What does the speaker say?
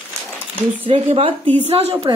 दूसरे के बाद तीसरा जो